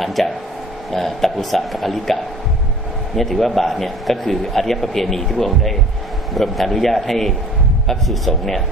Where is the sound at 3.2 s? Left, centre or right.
Centre.